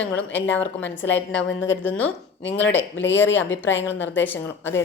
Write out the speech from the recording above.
എല്ലാവർക്കും മനസ്സിലായിട്ടുണ്ടാവുമെന്ന് കരുതുന്നു. നിങ്ങളുടെ വിലയേറിയ അഭിപ്രായങ്ങളും നിർദ്ദേശങ്ങളും അത്.